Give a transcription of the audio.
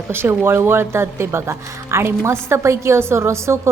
कसे वळवळतात ते बघा. आणि मस्तपैकी असं रसो.